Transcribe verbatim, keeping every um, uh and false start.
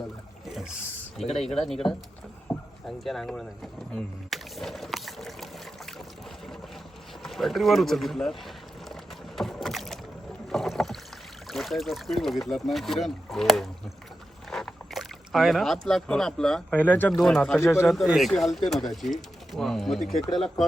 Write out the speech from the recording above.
इकडे इकडं इकडं. आणखी आंघोळ नाही. बॅटरी वर उचल. बघितलात, खेचायचा स्पीड बघितलात ना किरण? हो. आहे ना. हात लागतो ना आपला. पहिल्याच्यात दोन, आताच्या ह्याच्यात एक. खालीपर्यंत रस्सी हलते ना त्याची, मग ती खेकड्याला.